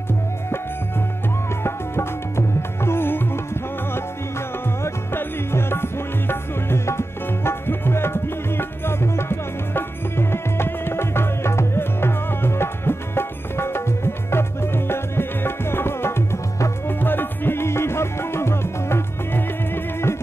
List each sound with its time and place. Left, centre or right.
1.6 s music: left
4.8 s music: left
16.8 s music: left